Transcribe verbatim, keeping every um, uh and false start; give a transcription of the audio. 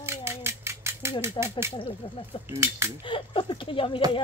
Ay, ay. Y ahorita va a empezar el gronazo. Sí, sí. Porque ya mira, ya.